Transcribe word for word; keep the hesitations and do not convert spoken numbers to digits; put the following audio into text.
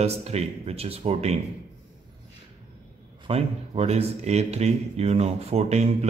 Plus three, which is fourteen. Fine. What is A three? You know, fourteen.